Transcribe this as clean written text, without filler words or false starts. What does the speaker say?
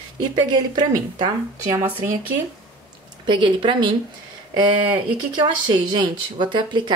E peguei ele pra mim, tá? Tinha a amostrinha aqui, peguei ele pra mim. E o que que eu achei, gente? Vou até aplicar.